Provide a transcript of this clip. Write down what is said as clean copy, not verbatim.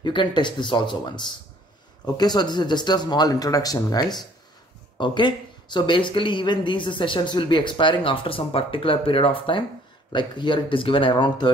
You can test this also once. Okay, so this is just a small introduction, guys. Okay, so basically even these sessions will be expiring after some particular period of time. Like here it is given around